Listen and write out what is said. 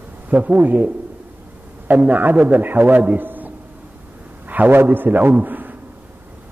ففوجئ أن عدد الحوادث، حوادث العنف.